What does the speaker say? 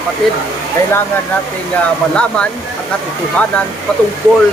Kapatid, kailangan nating malaman ang katotohanan patungkol.